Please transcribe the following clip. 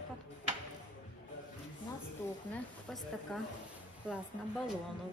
Наступне ось така класна балонова.